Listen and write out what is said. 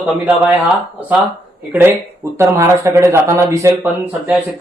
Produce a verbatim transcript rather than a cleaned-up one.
कमी दाब आहे हा असा इकडे उत्तर महाराष्ट्राकडे जाताना दिसेल. पण सध्या.